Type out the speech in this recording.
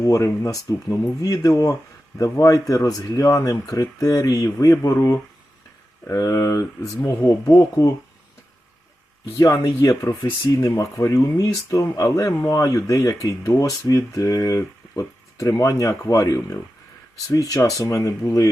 Поговоримо в наступному відео. Давайте розглянемо критерії вибору з мого боку. Я не є професійним акваріумістом, але маю деякий досвід тримання акваріумів. В свій час у мене були